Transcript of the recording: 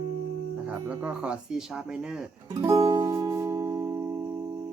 นะครับ แล้วก็คอร์ด C sharp minor.